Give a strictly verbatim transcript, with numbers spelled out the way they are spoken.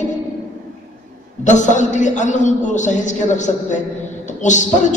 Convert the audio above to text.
दस साल के लिए अन्न उनको सहेज के रख सकते हैं। तो उस पर।